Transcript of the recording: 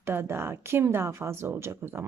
Da kim daha fazla olacak o zaman?